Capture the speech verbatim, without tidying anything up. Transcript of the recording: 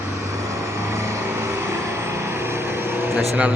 National.